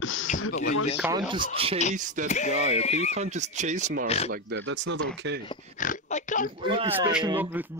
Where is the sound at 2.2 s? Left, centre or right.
Left.